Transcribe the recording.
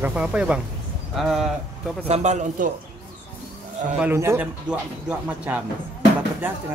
Apa ya, Bang? Itu apa tuh? Sambal untuk ini Sambal untuk? Ada dua macam. Sambal pedas dengan